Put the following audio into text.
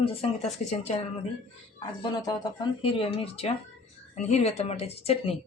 तुमचं संगीतास किचन चॅनलमध्ये आज बनवत आहोत आपण हिरव्या मिरच्या आणि हिरव्या टमाट्याची चटणी.